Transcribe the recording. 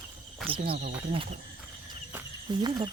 കൂട്ടിനാക്കാം, കൂട്ടിനാക്കാം.